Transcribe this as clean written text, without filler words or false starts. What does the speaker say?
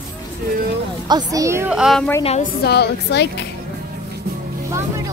I'll see you right now. This is all it looks like.